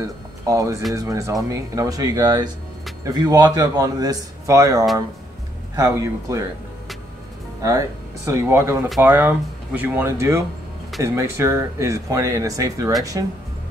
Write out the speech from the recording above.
It always is when it's on me. And I'm going to show you guys, if you walked up on this firearm, how you would clear it. Alright, so you walk up on the firearm, what you want to do is make sure it is pointed in a safe direction.